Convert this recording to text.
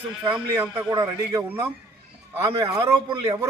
Family అంతా కూడా రెడీగా ఉన్నాం. ఆమె ఆరోపణలు ఎవరు